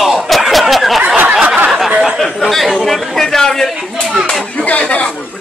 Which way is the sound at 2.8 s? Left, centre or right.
Centre.